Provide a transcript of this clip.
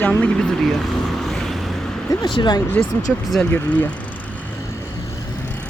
Canlı gibi duruyor. Değil mi Şiran? Resim çok güzel görünüyor.